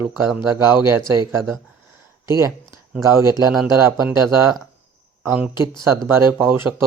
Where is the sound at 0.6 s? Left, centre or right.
Right.